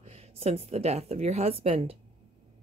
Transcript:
since the death of your husband.